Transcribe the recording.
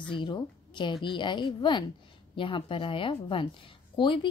0, carry I 1, यहाँ पर आया 1। कोई भी।